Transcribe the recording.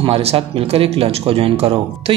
हमारे साथ मिलकर एक लंच को ज्वाइन करो। तो।